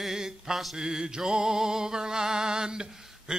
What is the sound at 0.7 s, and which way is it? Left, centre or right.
Male singing, right.